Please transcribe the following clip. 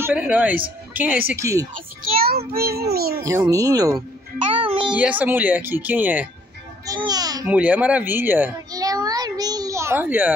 Super-heróis. Quem é esse aqui? Esse aqui é o Minion. É o Minion? É o Minion. E essa mulher aqui, quem é? Quem é? Mulher Maravilha. Mulher Maravilha. Olha.